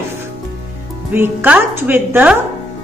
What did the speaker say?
We cut with the